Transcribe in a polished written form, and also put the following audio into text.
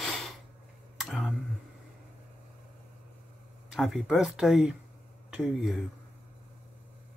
Happy birthday to you.